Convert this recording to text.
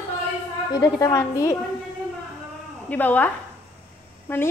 Udah kita mandi di bawah. Mandinya.